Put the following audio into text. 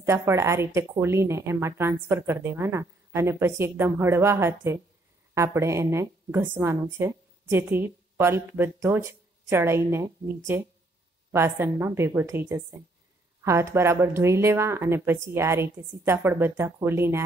સીતાફળ આ રીતે ખોલીને એમાં ટ્રાન્સફર કરી દેવાના અને પછી એકદમ હળવા હાથે આપણે એને ઘસવાનું છે, જેથી પલ્પ બધો જ ચડાઈને નીચે વાસણમાં ભેગો થઈ જશે. હાથ બરાબર ધોઈ લેવા અને પછી આ રીતે સીતાફળ બધા ખોલીને.